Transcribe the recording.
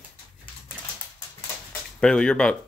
Bailey, you're about